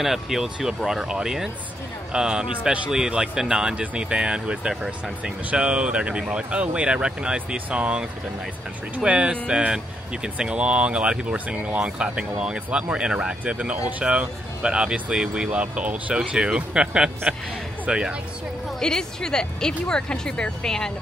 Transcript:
Going to appeal to a broader audience, especially like the non-Disney fan who is their first time seeing the show. They're going to be more like, oh wait, I recognize these songs with a nice country twist, and you can sing along. A lot of people were singing along, clapping along. It's a lot more interactive than the old show, but obviously we love the old show too. So yeah. It is true that if you were a Country Bear fan